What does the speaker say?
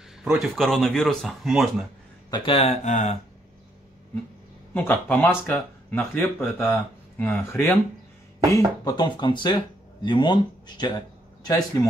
Против коронавируса можно. Такая, ну как, помазка на хлеб, это хрен. И потом в конце лимон, чай с лимоном.